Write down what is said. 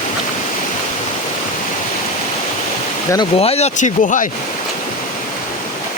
যেন গুহায় যাচ্ছি, গুহায়।